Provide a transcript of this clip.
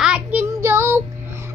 I can joke.